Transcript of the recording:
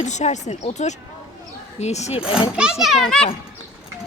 Düşersin. Otur. Yeşil. Evet, yeşil kaykay.